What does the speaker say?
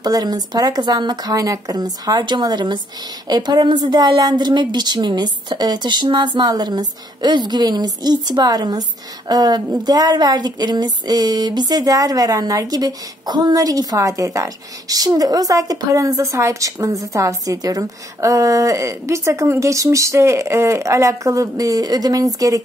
Para kazanma kaynaklarımız, harcamalarımız, paramızı değerlendirme biçimimiz, taşınmaz mallarımız, özgüvenimiz, itibarımız, değer verdiklerimiz, bize değer verenler gibi konuları ifade eder. Şimdi özellikle paranıza sahip çıkmanızı tavsiye ediyorum. Bir takım geçmişle alakalı ödemeniz gereken